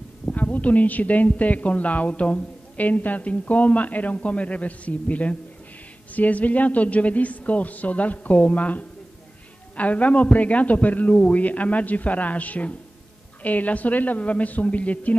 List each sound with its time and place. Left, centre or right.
0.2 s a man's voice: left